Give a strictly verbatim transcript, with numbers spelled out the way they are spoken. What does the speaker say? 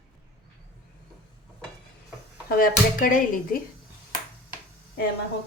હવે આપણે કઢાઈ લીધી, એમાં હું